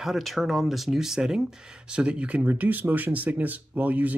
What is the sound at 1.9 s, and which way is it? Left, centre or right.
Speech, right.